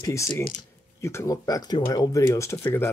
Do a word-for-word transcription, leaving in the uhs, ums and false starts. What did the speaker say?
P C. You can look back through my old videos to figure that